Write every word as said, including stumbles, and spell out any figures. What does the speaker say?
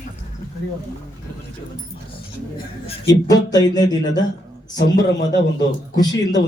ಇಪ್ಪತ್ತೈದನೇ ದಿನದ ಸಂಭ್ರಮದ ಒಂದು ಖುಷಿಯಿಂದ.